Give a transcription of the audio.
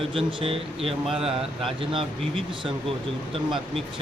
આયોજન છે એ અમારા રાજ્યના વિવિધ સંઘો જે ઉત્તર માધ્યમિક છે.